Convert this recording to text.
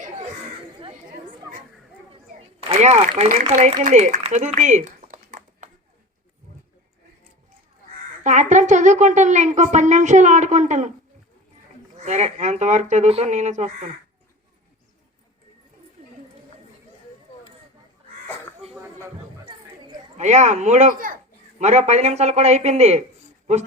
అయ్యా, 10 నిమిషాలు అయిపోయింది, చదువుతీ. రాత్రం చదువుకుంటానులే, ఇంకో 10 నిమిషాలు ఆడుకుంటాను. సరే, ఎంతవరకు చదువుతా నేను చూస్తాను. అయ్యా, మరో 10 నిమిషాలు కూడా అయిపోయింది.